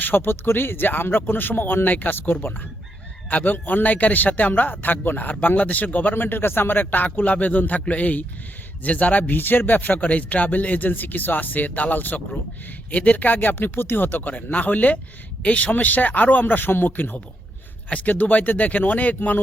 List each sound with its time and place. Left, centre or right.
0.0 s speech: left
3.2 s speech: left